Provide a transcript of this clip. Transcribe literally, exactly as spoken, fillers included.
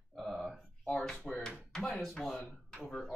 uh, r squared minus one over